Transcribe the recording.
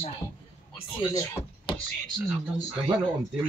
Ka hman awm ti.